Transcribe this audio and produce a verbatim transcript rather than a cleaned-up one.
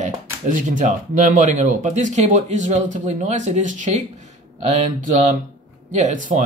As you can tell, no modding at all. But this keyboard is relatively nice. It is cheap, and um, yeah, it's fine.